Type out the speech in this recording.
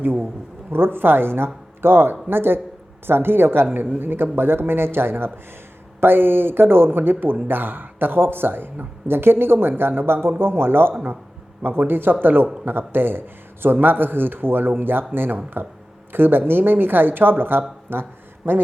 อยู่รถไฟเนาะก็น่าจะสถานที่เดียวกันเนี่ยนี่ก็บอยก็ไม่แน่ใจนะครับ ไปก็โดนคนญี่ปุ่นด่าตะคอกใส่เนาะอย่างเคสนี้ก็เหมือนกันเนาะบางคนก็หัวเราะเนาะบางคนที่ชอบตลกนะครับ แต่ส่วนมากก็คือทัวร์ลงยับแน่นอนครับ คือแบบนี้ไม่มีใครชอบหรอกครับนะไม่มี